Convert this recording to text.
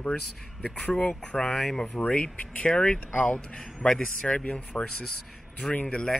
The cruel crime of rape carried out by the Serbian forces during the last.